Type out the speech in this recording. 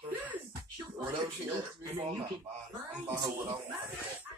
Whatever she asks me for, I'm not buying it. I'm buying her what I want her to have.